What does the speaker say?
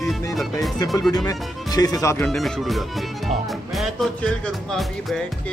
नहीं लगता है, एक सिंपल वीडियो में 6 से 7 घंटे में शूट हो जाती है। हाँ। मैं तो चिल करूंगा अभी बैठ के।